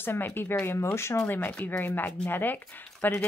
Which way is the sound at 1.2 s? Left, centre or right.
Left.